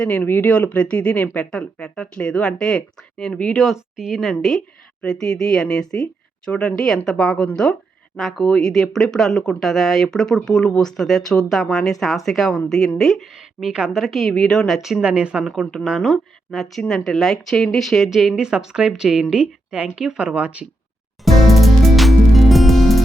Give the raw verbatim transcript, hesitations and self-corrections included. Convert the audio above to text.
నేను వీడియోలు ప్రతిదీ నేను పెట్ట పెట్టట్లేదు. అంటే నేను వీడియోస్ తీయనండి ప్రతిదీ అనేసి. చూడండి ఎంత బాగుందో. నాకు ఇది ఎప్పుడెప్పుడు అల్లుకుంటుందా, ఎప్పుడెప్పుడు పూలు పూస్తుందా చూద్దామా అనేసి ఆశగా ఉంది అండి. మీకు అందరికీ ఈ వీడియో నచ్చిందనేసి అనుకుంటున్నాను. నచ్చిందంటే లైక్ చేయండి, షేర్ చేయండి, సబ్స్క్రైబ్ చేయండి. Thank you for watching.